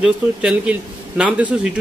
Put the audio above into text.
दोस्तों चैनल के नाम दोस्तों।